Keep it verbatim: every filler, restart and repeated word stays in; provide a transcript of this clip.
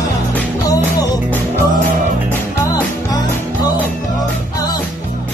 Oh, oh, ah, oh, ah.